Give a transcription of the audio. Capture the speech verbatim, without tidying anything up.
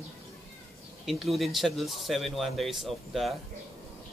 Included siya dun sa Seven Wonders of the